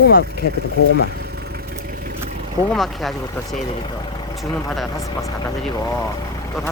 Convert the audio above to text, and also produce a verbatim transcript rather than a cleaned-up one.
고구마 캤거든, 고구마. 고구마 캐가지고 또 저희들이 또 주문 받아가 다섯 박스 갖다 드리고 또.